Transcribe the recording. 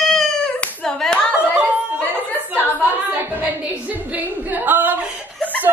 So where is your Starbucks recommendation drink? So.